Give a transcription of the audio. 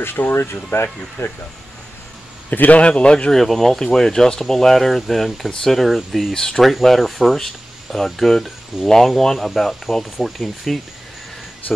Storage or the back of your pickup. If you don't have the luxury of a multiway adjustable ladder, then consider the straight ladder first, a good long one, about 12 to 14 feet, so